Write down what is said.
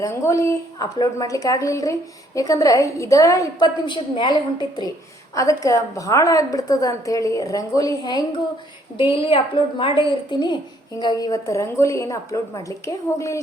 Rangoli upload ಮಾಡ್ಲಿಕ್ಕೆ ಆಗ್ಲಿಲ್ಲ ರೀ, ಯಾಕಂದ್ರೆ ಇದ 20 ನಿಮಿಷದ ಮೇಲೆ ಹೊಂಟಿತ್ರಿ. ಅದಕ್ಕೆ ಭಾಳ ಆಗ್ಬಿಡ್ತದ ಅಂಥೇಳಿ ರಂಗೋಲಿ ಹೆಂಗೂ ಡೈಲಿ ಅಪ್ಲೋಡ್ ಮಾಡೇ ಇರ್ತೀನಿ. ಹಿಂಗಾಗಿ ಇವತ್ತು ರಂಗೋಲಿ ಏನು ಅಪ್ಲೋಡ್ ಮಾಡಲಿಕ್ಕೆ ಹೋಗಲಿಲ್ಲ.